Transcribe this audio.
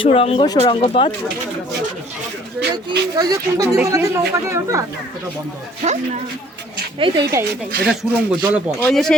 সুড়ঙ্গ, সুড়ঙ্গ পথ। এই তো এটাই, এটাই। এটা সুড়ঙ্গ জলপথ। ওই যে সেই।